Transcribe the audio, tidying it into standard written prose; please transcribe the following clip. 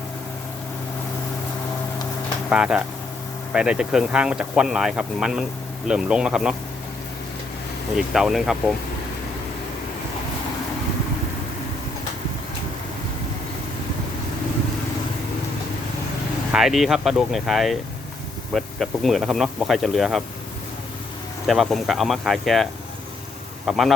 ปลาถ้าไปได้จะเครื่องทางมันจะควันหลายครับ มันมันเริ่มลงแล้วครับเนาะ อีกเตาหนึ่งครับผม ขายดีครับปลาดุกเนี่ยขาย เบิดเกือบทุกมื้อนะครับเนาะบ่ใครจะเหลือครับ แต่ว่าผมก็เอามาขายแค่ ประมาณว่า